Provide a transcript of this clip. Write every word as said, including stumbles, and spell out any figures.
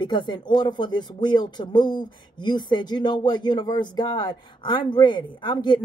Because in order for this wheel to move, you said, you know what, universe, God, I'm ready. I'm getting